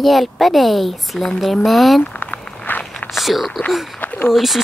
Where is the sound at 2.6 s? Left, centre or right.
Left.